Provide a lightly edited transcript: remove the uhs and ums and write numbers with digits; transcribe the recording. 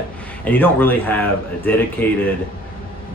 And you don't really have a dedicated